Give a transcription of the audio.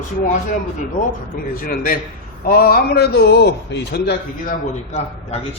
시공하시는 분들도 가끔 계시는데, 아무래도 이 전자기기다 보니까 약이